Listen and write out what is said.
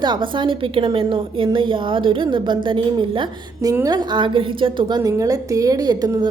അവസാനിപ്പിക്കണമെന്നോ എന്ന് യാതൊരു നിബന്ധനയുമില്ല. നിങ്ങൾ ആഗ്രഹിച്ച തുക നിങ്ങളെ തേടി എത്തുന്നത്.